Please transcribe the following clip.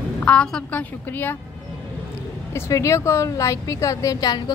आप सबका शुक्रिया। इस वीडियो को लाइक भी कर दें, चैनल को।